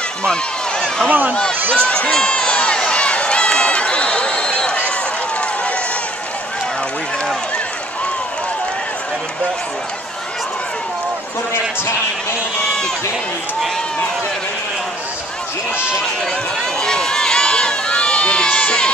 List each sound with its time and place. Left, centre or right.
0.2 s run: centre
1.0 s speech: right
1.3 s speech: centre
2.0 s run: centre
16.8 s run: centre